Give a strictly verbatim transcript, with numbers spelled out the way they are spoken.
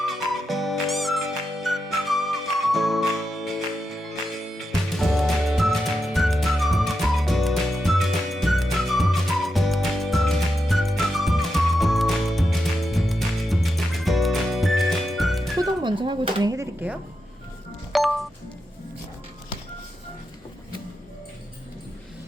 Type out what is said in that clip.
소독 먼저 하고 진행해드릴게요.